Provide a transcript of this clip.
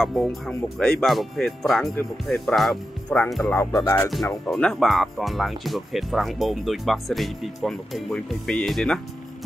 បូមខាងមុខអីបាទប្រភេទហ្វ្រាំងគឺប្រភេទប្រើហ្វ្រាំងត្រឡោកដដែលទេណាបងប្អូនណាបាទអត់ទាន់ឡើងជាប្រភេទហ្វ្រាំងបូមដូចបាសស៊េរី2021 22អីទេណា។